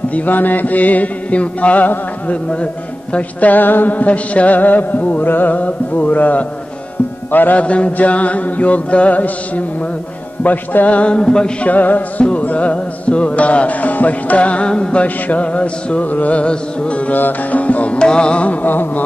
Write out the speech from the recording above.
Divane ettim aklımı taştan taşa vura vura. Aradım can yoldaşımı baştan başa sora sora, baştan başa sora sora. Aman aman.